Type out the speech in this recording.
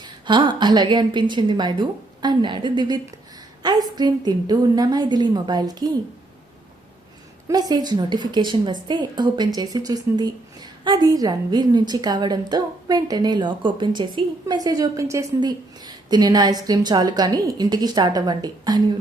హా, అలాగే అనిపించింది మైదు అన్నాడు దివిత్. ఐస్ క్రీమ్ తింటూ ఉన్న మైథిలి మొబైల్కి మెసేజ్ నోటిఫికేషన్ వస్తే ఓపెన్ చేసి చూసింది. అది రణ్వీర్ నుంచి కావడంతో వెంటనే లాక్ ఓపెన్ చేసి మెసేజ్ ఓపెన్ చేసింది. తినిన ఐస్ క్రీమ్ చాలు కానీ ఇంటికి స్టార్ట్ అవ్వండి అని.